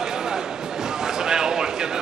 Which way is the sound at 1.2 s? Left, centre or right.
Right.